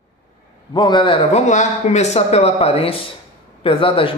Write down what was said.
Bom, galera, vamos lá começar pela aparência. Apesar das